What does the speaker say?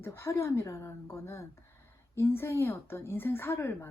이제 화려함이라는 거는 인생의 어떤 인생사를